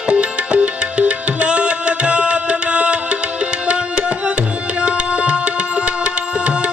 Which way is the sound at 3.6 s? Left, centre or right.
Right.